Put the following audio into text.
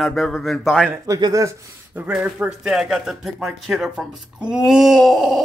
I've ever been violent. Look at this. The very first day I got to pick my kid up from school.